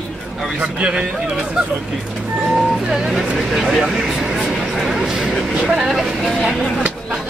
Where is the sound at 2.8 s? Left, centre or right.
Centre.